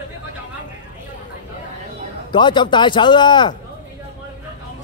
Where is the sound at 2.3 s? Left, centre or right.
Centre.